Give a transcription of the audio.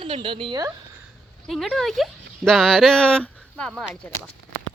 കാണുന്നുണ്ടോ നീ? ഇങ്ങോട്ട് നോക്കി. ഇതാരാ? വാ, അമ്മ കാണിച്ചു തരാം, വാ.